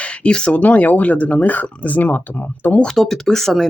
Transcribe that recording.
І все одно я огляди на них зніматиму. Тому хто підписаний